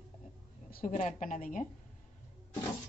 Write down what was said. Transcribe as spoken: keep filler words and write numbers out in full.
Sugar add பண்ணாதீங்க.